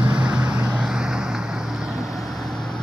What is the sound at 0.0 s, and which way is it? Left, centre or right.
Vehicle, centre.